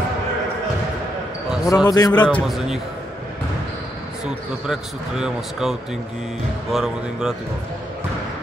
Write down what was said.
Moramo da im vratimo. Za njih. Sutra, preko sutra imamo scouting i moramo da im vratimo.